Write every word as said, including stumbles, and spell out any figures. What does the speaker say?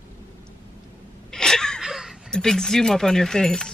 The big zoom up on your face.